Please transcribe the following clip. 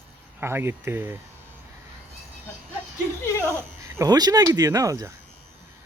Aha gitti. Geliyor. Hoşuna gidiyor, ne olacak?